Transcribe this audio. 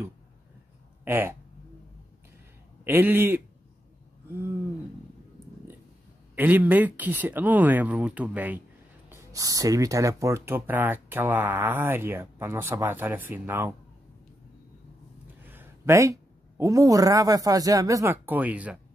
É. Ele meio que... Eu não lembro muito bem se ele me teleportou para aquela área, para nossa batalha final. Bem, o Mumm-Ra vai fazer a mesma coisa.